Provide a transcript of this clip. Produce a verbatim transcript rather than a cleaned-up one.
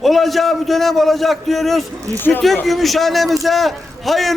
Olacağı bir dönem olacak diyoruz. Bütün Gümüşhane'mize hayırlı.